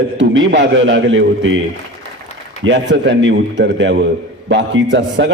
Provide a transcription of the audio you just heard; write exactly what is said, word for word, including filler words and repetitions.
तुम्ही मागं लागले होते, याचं त्यांनी उत्तर द्यावं. बाकीचा सगळा.